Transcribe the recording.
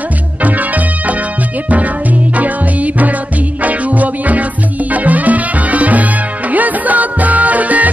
Que para ella y para ti yo había nacido. Y esa tarde.